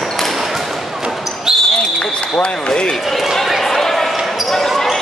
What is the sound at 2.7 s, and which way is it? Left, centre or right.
Speech, centre.